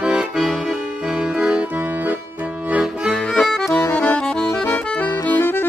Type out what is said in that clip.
(no speech)